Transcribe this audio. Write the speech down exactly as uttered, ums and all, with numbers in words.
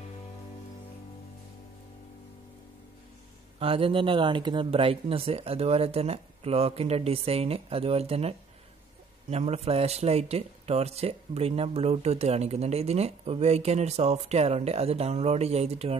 ആദ്യം തന്നെ കാണിക്കുന്നത് ബ്രൈറ്റ്നസ്, അതുപോലെ തന്നെ ക്ലോക്കിന്റെ ഡിസൈന്, അതുപോലെ തന്നെ നമ്മൾ flash light, torch, പിന്നെ ബ്ലൂടൂത്ത് കാണിക്കുന്നുണ്ട്. ഇതിന് ഉപയോഗിക്കാനൊരു സോഫ്റ്റ്വെയർ ഉണ്ട്, അത് ഡൗൺലോഡ് ചെയ്തിട്ട് വേണം.